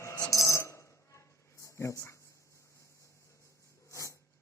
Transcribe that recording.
हो का?